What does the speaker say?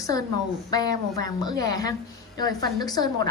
Sơn màu be, màu vàng mỡ gà ha. Rồi phần nước sơn màu đỏ.